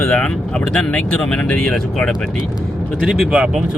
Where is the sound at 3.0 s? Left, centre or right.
Centre.